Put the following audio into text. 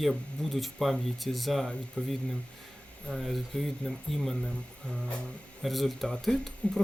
Будуть в пам'яті за відповідним іменем результати, тому.